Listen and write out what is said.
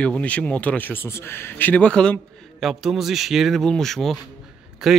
Bunun için motor açıyorsunuz. Şimdi bakalım yaptığımız iş yerini bulmuş mu?